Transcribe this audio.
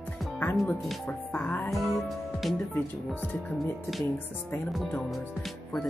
I'm looking for 5 individuals to commit to being sustainable donors for the